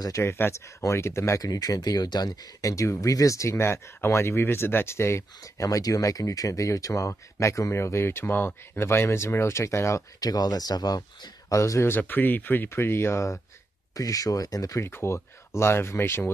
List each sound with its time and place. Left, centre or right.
0.2 s speech: left
1.4 s speech: left
5.4 s speech: left
10.2 s speech: left
11.5 s speech: left
11.8 s speech: left
13.9 s speech: left
14.8 s speech: left